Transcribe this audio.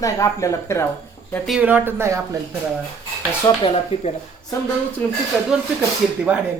नाही का आपल्याला फिरावं? या टीव्हीला वाटत नाही का आपल्याला फिरावं? त्या सोप्याला पिप्याला समजा उचलून पिकअप, दोन पिकअप केली ती भाड्याने.